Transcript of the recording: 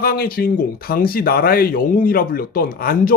4강의 주인공, 당시 나라의 영웅이라 불렸던.